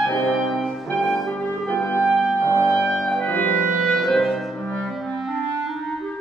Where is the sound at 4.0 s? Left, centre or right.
Centre.